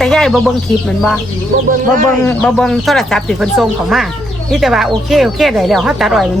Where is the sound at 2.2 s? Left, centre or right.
Centre.